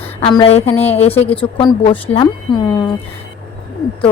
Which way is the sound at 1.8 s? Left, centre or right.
Centre.